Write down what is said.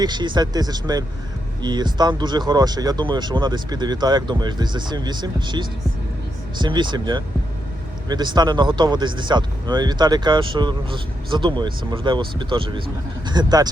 60 тисяч миль. І стан дуже хороший. Я думаю, що вона десь піде, Віталій, як думаєш, десь за 7-8, 6? 7-8, ні? Він десь стане на готово десь десятку. Ну і Віталій каже, що задумується, можливо, собі теж візьме. Та.